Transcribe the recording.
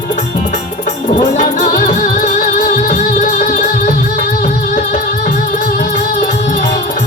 Bholanath.